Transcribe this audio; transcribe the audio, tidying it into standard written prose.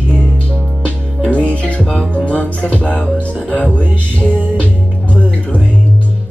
And we just walk amongst the flowers, and I wish it would rain.